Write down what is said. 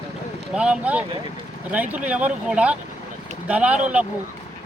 భాగంగా రైతులు ఎవరు కూడా దళారులకు.